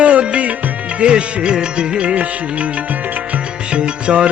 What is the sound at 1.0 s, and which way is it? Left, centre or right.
Music, right.